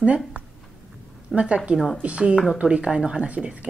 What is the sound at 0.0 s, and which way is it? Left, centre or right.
Speech, right.